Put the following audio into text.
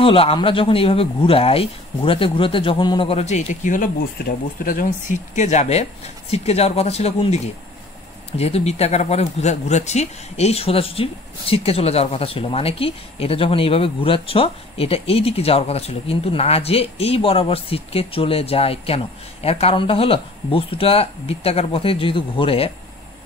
হলো আমরা যখন এইভাবে ঘুরাই, ঘুরাতে ঘুরাতে যখন মনে করো যে এটা কি হলো, বস্তুটা যখন ছিটকে যাবে, ছিটকে যাওয়ার কথা ছিল কোন দিকে, যেহেতু বৃত্তাকার পরে ঘুরাচ্ছি, এই সোজাসুজি ছিটকে চলে যাওয়ার কথা ছিল। মানে কি, এটা যখন এইভাবে ঘুরাচ্ছ এটা এই দিকে যাওয়ার কথা ছিল, কিন্তু না যে এই বরাবর ছিটকে চলে যায় কেন? এর কারণটা হলো বস্তুটা বৃত্তাকার পথে যেহেতু ঘোরে,